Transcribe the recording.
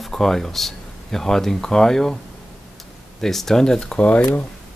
Coils: the hoddin coil, the standard coil,